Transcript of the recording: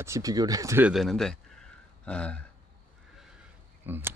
같이 비교를 해드려야 되는데.